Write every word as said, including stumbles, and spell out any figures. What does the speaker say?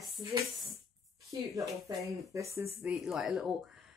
This cute little thing. This is the like a little